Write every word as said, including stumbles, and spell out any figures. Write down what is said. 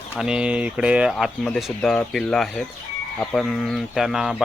आणि इकडे आतमध्ये सुद्धा पिल्लं आहेत. आपण त्यांना.